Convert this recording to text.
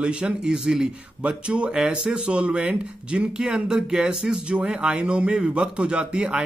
Easily. बच्चों ऐसे solvent जिनके अंदर गैसेस जो है आयनों में विभक्त हो जाती है,